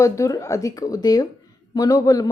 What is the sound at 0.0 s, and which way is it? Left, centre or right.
A woman's voice, centre.